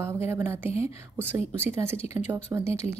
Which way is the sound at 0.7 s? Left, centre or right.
Left.